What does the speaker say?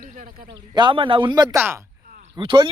ஆமா, நான் உண்மைத்தான் சொல்லி.